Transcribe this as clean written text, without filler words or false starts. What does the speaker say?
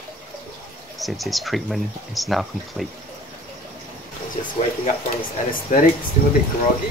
since his treatment is now complete. He's just waking up from his anesthetic, still a bit groggy.